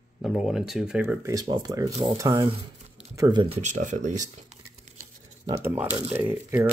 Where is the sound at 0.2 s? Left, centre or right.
Centre; by 4.3 s right.